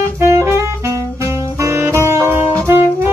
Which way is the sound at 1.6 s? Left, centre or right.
Right.